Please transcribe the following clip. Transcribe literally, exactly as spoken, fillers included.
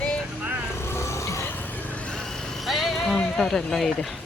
Counter ಎಲ್ಲ ಇದೆ.